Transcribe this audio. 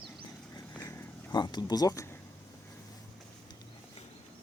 А, тут бузок.